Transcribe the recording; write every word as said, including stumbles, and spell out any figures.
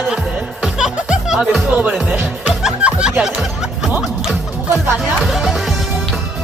되는데. 아, 맥주 먹어버렸네. 어떻게 하지? 어? 오빠는 아니야?